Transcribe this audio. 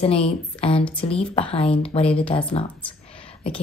Resonates and to leave behind whatever does not. Okay.